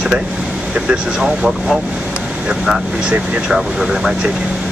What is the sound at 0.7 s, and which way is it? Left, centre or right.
Speech, centre.